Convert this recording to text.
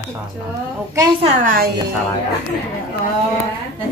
Oke, salah. Ya, salah ya. Oh.